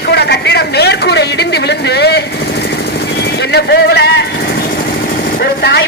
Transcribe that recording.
கூட கட்டிடம் மேற்கூரை இடிந்து விழுந்து என்ன போகல. ஒரு தாய்.